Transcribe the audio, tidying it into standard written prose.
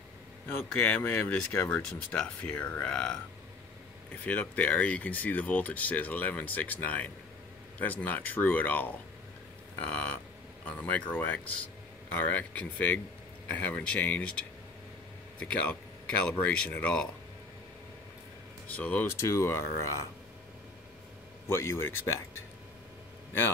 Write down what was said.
Okay, I may have discovered some stuff here. If you look there, you can see the voltage says 1169. That's not true at all. On the MicroX RX config, I haven't changed the calibration at all. So those two are what you would expect. Now,